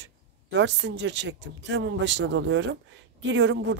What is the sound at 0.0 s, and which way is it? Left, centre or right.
Speech, right.